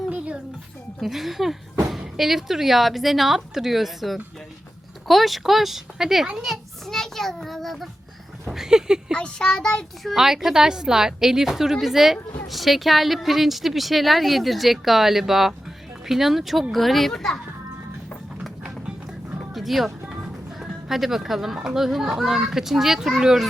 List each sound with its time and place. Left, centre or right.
1.0 s a woman's voice: centre
6.3 s a sound: centre
8.4 s speech: centre
9.1 s a child's voice: centre
10.0 s a woman's voice: centre
10.2 s a child's voice: centre
18.4 s music: centre
20.6 s a child's voice: centre